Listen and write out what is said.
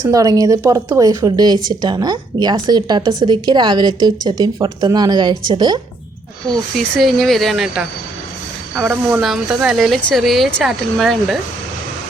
തുടങ്ങിയത് പുറത്ത് പോയി ഫുഡ് കഴിച്ചിട്ടാണ്. ഗ്യാസ് കിട്ടാത്ത സ്ഥിതിക്ക് രാവിലത്തെ ഉച്ചത്തെയും പുറത്തുനിന്നാണ് കഴിച്ചത്. അപ്പോൾ ഓഫീസ് കഴിഞ്ഞ് വരികയാണ് കേട്ടോ. അവിടെ മൂന്നാമത്തെ നിലയിൽ ചെറിയ ചാറ്റൽ മഴ ഉണ്ട്.